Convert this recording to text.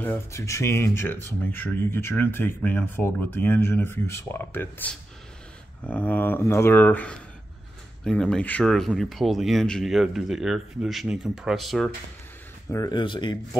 Have to change it, so make sure you get your intake manifold with the engine if you swap it. Another thing to make sure is when you pull the engine, you got to do the air conditioning compressor. There is a